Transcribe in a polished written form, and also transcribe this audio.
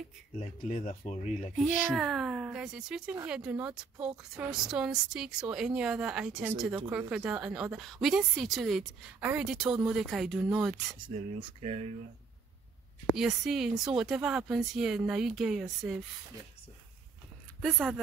Like leather for real, like a shoe. Guys, it's written here, do not poke, throw stones, sticks, or any other item to the crocodile and other. We didn't see too late. I already told Mordecai, do not. It's the real scary one. You're seeing, so whatever happens here, now you get yourself. Yeah, so. These are the